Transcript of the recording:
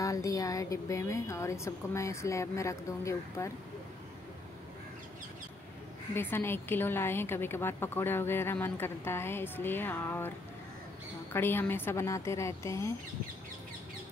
डाल दिया है डिब्बे में और इन सबको मैं स्लैब में रख दूँगी ऊपर। बेसन 1 किलो लाए हैं, कभी कभार पकौड़ा वगैरह मन करता है इसलिए, और कढ़ी हमेशा बनाते रहते हैं।